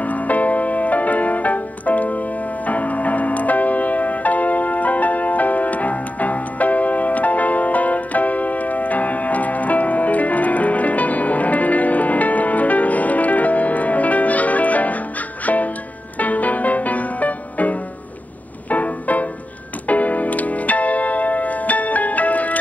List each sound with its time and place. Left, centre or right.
0.0 s music: left